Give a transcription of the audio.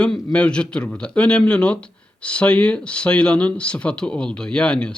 Mevcuttur burada. Önemli not: sayı sayılanın sıfatı oldu. Yani